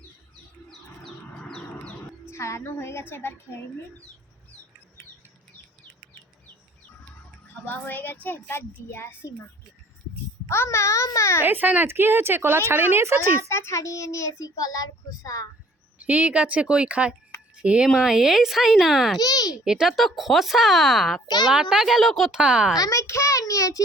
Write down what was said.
ছাড়ানো হয়ে গেছে, এবার খেয়ে নি। খাওয়া হয়ে গেছে, এবার দিয়ে আসি মাকে। ও মা, ও মা। এই সাইনাজ, কি হয়েছে? কলা ছাড়িয়ে নিয়ে এসেছিস? কলাটা ছাড়িয়ে নিয়েছি, কলার খোসা। ঠিক আছে, কই খায়। এ মা, এই সাইনাজ, কি? এটা তো খোসা, কলাটা গেল কোথায়? আমি খেয়ে নিয়েছি।